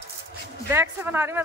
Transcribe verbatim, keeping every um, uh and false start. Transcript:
Bag से बना रही हूँ मैं।